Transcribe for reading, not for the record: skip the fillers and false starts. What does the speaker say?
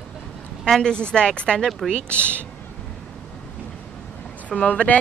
And this is the extended bridge. From over there.